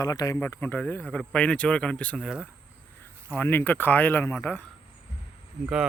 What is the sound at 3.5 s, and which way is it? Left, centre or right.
Speech, left.